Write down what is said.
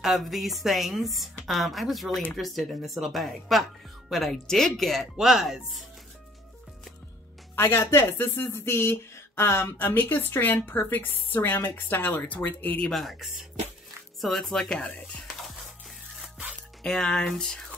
Of these things. I was really interested in this little bag, but what I did get was, I got this. This is the Amika Strand Perfect Ceramic Styler. It's worth 80 bucks. So let's look at it. And